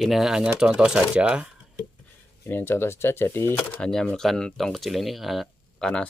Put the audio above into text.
Ini hanya contoh saja. Ini contoh saja, jadi hanya menggunakan tong kecil ini karena